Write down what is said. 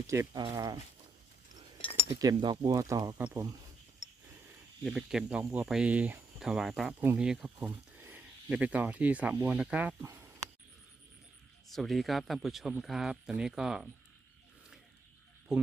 เก็บดอกบัวต่อครับผม เดี๋ยวไปเก็บดอกบัวไปถวายพระพรุ่งนี้ครับผม เดี๋ยวไปต่อที่สระบัวนะครับ สวัสดีครับท่านผู้ชมครับ ตอนนี้ก็ พรุ่ง